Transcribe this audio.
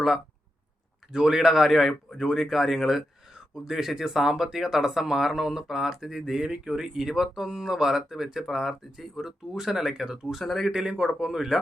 ജോലിയുടെ കാര്യമായി ജോലി കാര്യങ്ങൾ ഉദ്ദേശിച്ച് സാമ്പത്തിക തടസ്സം മാറണമെന്ന് പ്രാർത്ഥിച്ച് ദേവിക്കൊരു 21 വലത്ത് വെച്ച് പ്രാർത്ഥിച്ച് ഒരു തൂശനിലയ്ക്കകത്ത്, തൂശനില കിട്ടിയില്ലെങ്കിൽ കുഴപ്പമൊന്നുമില്ല.